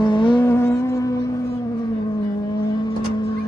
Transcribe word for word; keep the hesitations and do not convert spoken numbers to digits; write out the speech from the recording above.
(no speech)